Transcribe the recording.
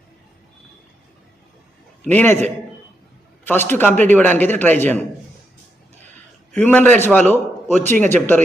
నేనైతే first complaint ఇవ్వడానికి అయితే ట్రై చేయను. హ్యూమన్ రైట్స్ వాళ్ళు వచ్చి ఇంకా చెప్తారు.